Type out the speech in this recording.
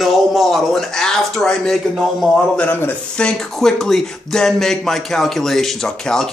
Null model, and after I make a null model, then I'm going to think quickly, then make my calculations. I'll calculate.